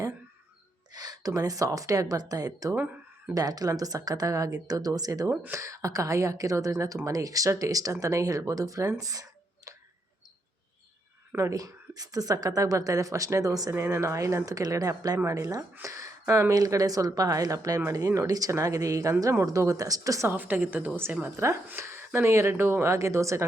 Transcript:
ತುಂಬಾ ಸಾಫ್ಟಿಯಾಗಿ ಬರ್ತಾಯಿತ್ತು. ಬ್ಯಾಟಲಂತೂ ಸಖತ್ತಾಗಿತ್ತು ದೋಸೆದು. ಆ ಕಾಯಿ ಹಾಕಿರೋದ್ರಿಂದ ತುಂಬಾ ಎಕ್ಸ್ಟ್ರಾ ಟೇಸ್ಟ್ ಅಂತಲೇ ಹೇಳ್ಬೋದು ಫ್ರೆಂಡ್ಸ್. ನೋಡಿ, ಇಷ್ಟು ಸಖತ್ತಾಗಿ ಬರ್ತಾಯಿದೆ ಫಸ್ಟ್ನೇ ದೋಸೆನೇ. ನಾನು ಆಯಿಲ್ ಅಂತೂ ಕೆಳಗಡೆ ಅಪ್ಲೈ ಮಾಡಿಲ್ಲ, ಮೇಲ್ಗಡೆ ಸ್ವಲ್ಪ ಆಯಿಲ್ ಅಪ್ಲೈ ಮಾಡಿದ್ದೀನಿ. ನೋಡಿ, ಚೆನ್ನಾಗಿದೆ. ಈಗ ಅಂದರೆ ಮುರಿದೋಗುತ್ತೆ, ಅಷ್ಟು ಸಾಫ್ಟಾಗಿತ್ತು ದೋಸೆ ಮಾತ್ರ. ನಾನು ಎರಡು ಹಾಗೆ ದೋಸೆಗಳನ್ನ.